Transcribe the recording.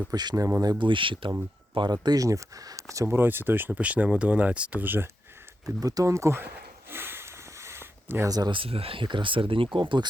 Почнемо найближчі там пара тижнів. В цьому році точно почнемо 12 вже підбетонку. Я зараз якраз всередині комплексу.